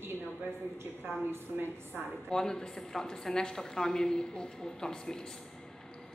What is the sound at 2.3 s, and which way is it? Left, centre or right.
A woman's voice, centre.